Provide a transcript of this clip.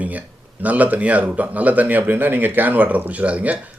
நல்ல தண்ணியாக இருக்கட்டும். நல்ல தண்ணி அப்படின்னா நீங்கள் கேன் வாட்டரை பிடிச்சிடாதீங்க.